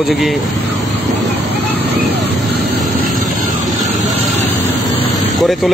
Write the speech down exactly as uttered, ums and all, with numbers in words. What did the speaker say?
উপযোগী করে তোলে।